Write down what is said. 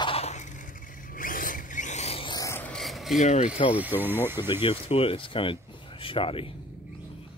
You can already tell that the remote that they give to it is kind of shoddy.